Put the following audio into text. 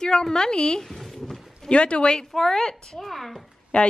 Your own money. You had to wait for it? Yeah. Yeah,